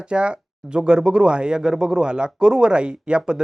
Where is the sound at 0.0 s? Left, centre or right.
Right.